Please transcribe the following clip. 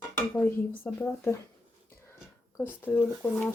Вагів забрати кастрюльку нашу.